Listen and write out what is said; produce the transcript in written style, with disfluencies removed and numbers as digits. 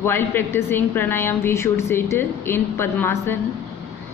While practicing pranayam, we should sit in Padmasana.